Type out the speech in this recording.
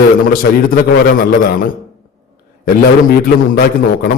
നമ്മുടെ ശരീരത്തിനൊക്കെ വളരെ നല്ലതാണ്. എല്ലാവരും വീട്ടിലൊന്ന് ഉണ്ടാക്കി നോക്കണം.